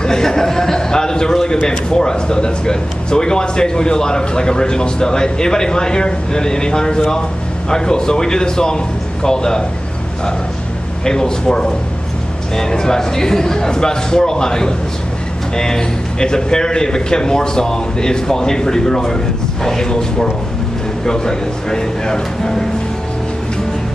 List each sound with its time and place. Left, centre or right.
0.0 s a man's voice: centre
11.1 s a man's voice: centre